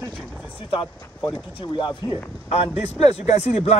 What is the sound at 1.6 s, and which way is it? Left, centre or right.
Speech, centre.